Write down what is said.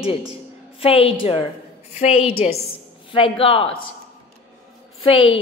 Fader, fadus, fagot, fail.